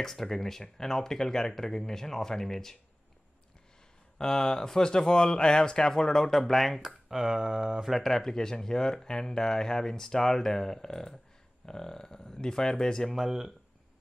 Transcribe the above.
Text recognition and optical character recognition of an image. First of all, I have scaffolded out a blank Flutter application here, and I have installed the Firebase ML.